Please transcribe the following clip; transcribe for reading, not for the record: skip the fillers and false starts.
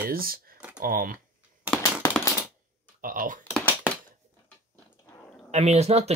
Is. Uh-oh. I mean, it's not the